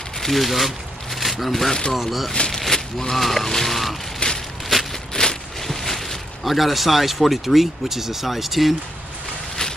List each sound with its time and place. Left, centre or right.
0.2 s speech: centre
2.0 s goose: centre
2.5 s sheep: centre
3.2 s goose: centre
4.2 s a sound: left
5.1 s speech: centre